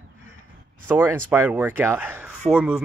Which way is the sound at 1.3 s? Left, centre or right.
Centre.